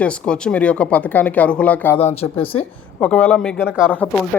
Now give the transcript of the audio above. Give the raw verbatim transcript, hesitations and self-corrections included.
చేసుకోవచ్చు మీరు ఈ యొక్క పథకానికి అర్హులా కాదా అని చెప్పేసి. ఒకవేళ మీకు గనక అర్హత ఉంటే.